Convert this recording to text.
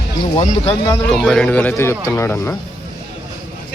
ಒಂದು ಕಮ್ಮಿ ಅಂದ್ರೆ. 92,000 అయితే చెప్తున్నాడు అన్న.